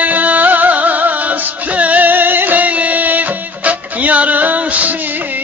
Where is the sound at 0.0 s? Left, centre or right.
Right.